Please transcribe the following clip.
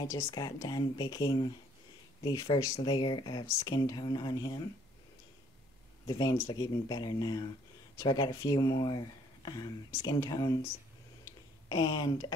I just got done baking the first layer of Skintone on him. The veins look even better now. So I got a few more skin tones. And